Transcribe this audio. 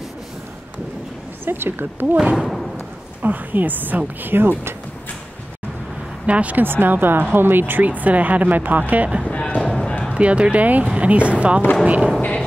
Such a good boy. Oh, he is so cute. Nash can smell the homemade treats that I had in my pocket the other day, and he's following me.